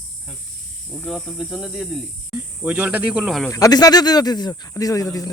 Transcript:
ওকে অত পেছনে দিয়ে দিলি। ওই জলটা দিয়ে করলে ভালো হতো। দিস না, this, this, this, this, this, this.